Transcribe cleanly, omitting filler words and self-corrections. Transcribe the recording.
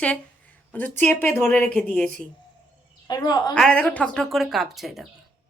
চেপে ধরে রেখে দিয়েছি। আর দেখো ঠক ঠক করে কাঁপছে, দেখো।